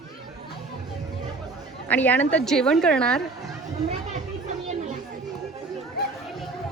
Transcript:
आणि यानंतर जेवण करणार.